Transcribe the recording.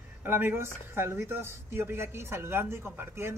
Hola amigos, saluditos, Tío Pig aquí saludando y compartiendo.